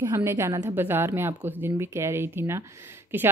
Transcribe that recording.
हमने जाना था बाज़ार में, आपको उस दिन भी कह रही थी ना कि।